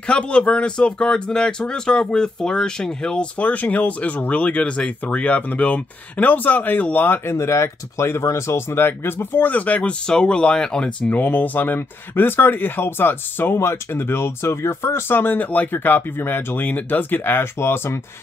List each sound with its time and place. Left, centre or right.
0.0 s speech: centre
11.1 s speech: left